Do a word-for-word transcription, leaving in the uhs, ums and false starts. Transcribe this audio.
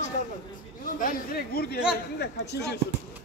Ben direkt vur diye bekledim de kaçıncı.